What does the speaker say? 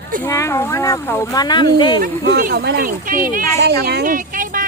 ย่างห่อเขามานำเด้ ห่อเขามานำได้หยัง ไก่บ้